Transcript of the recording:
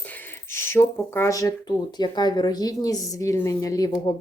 Що покаже тут? Яка вірогідність звільнення лівого